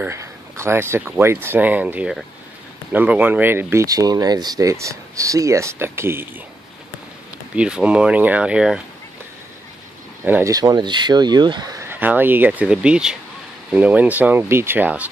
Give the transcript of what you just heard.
Classic white sand here. Number one rated beach in the United States, Siesta Key. Beautiful morning out here. And I just wanted to show you how you get to the beach from the Windsong Beach House.